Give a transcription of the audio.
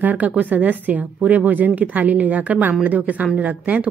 घर का कोई सदस्य पूरे भोजन की थाली ले जाकर ब्राह्मण देव के सामने रखते हैं तो।